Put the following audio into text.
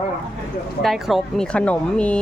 ได้ครบมีขนมมี